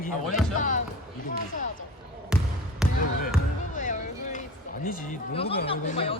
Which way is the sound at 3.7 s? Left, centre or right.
Left.